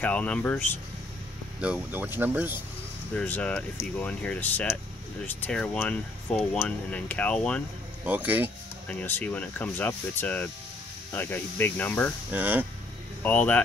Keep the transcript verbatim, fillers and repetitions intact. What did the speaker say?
Cal numbers. The, the which numbers? There's uh, if you go in here to set, there's tare one, full one, and then cal one. Okay. And you'll see when it comes up, it's a like a big number. Uh-huh. All that.